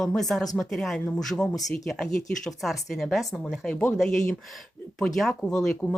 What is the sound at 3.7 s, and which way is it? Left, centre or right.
Speech, left.